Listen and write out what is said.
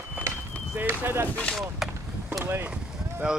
See, you said that bit more for Lee. That was.